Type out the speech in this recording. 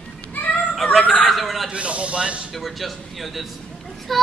I recognize that we're not doing a whole bunch, that we're just, you know, this.